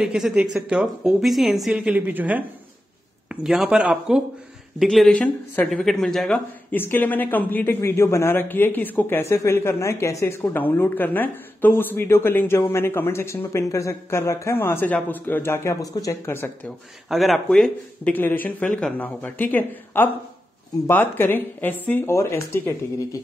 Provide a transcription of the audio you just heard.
तरीके से देख सकते हो आप, ओबीसी एनसीएल के लिए भी जो है यहाँ पर आपको डिक्लेरेशन सर्टिफिकेट मिल जाएगा। इसके लिए मैंने कंप्लीट एक वीडियो बना रखी है कि इसको कैसे फिल करना है, कैसे इसको डाउनलोड करना है, तो उस वीडियो का लिंक जो है वो मैंने कमेंट सेक्शन में पिन कर रखा है, वहां से जाके आप उसको चेक कर सकते हो अगर आपको ये डिक्लेरेशन फिल करना होगा। ठीक है, अब बात करें एससी और एसटी कैटेगरी की।